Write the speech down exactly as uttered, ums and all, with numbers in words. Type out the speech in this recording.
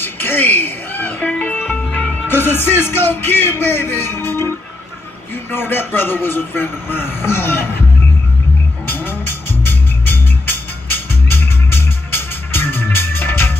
You can. Cause the Cisco Kid, baby, you know that brother was a friend of mine.